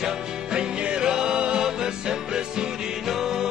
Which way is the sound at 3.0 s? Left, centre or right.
Centre.